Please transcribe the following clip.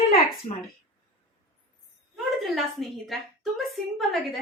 Relax ಮಾಡಿ. ನೋಡಿದ್ರಲ್ಲ ಸ್ನೇಹಿತರೆ, ತುಂಬಾ ಸಿಂಪಲ್ ಆಗಿದೆ.